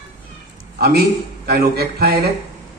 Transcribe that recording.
आमी कांय लोक एकठांय आयले.